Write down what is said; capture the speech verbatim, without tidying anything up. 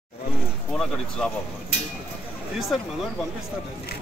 Phone అక్కడ ఇచ్చి రా బాబు. తీస్తారు, మనోళ్ళు పంపిస్తారు.